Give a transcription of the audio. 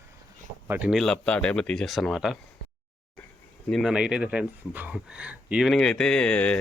వాటి నీళ్ళు తప్పితే ఆ టైంలో తీసేస్తాను అనమాట. నిన్న నైట్ అయితే ఫ్రెండ్స్ ఈవినింగ్ అయితే.